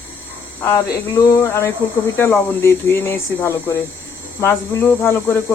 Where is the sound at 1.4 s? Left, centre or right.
Centre.